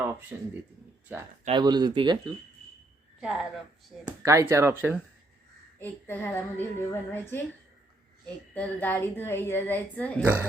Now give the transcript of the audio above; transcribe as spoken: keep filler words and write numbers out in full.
Option देते मी चार. काय बोलत होती का तू? चार ऑप्शन. काय चार ऑप्शन? एक तर घरामध्ये व्हिडिओ बनवायचे, एक तर गाडी धुवायला जायचं, एक.